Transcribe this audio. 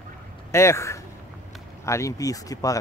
Эх, Олимпийский парк.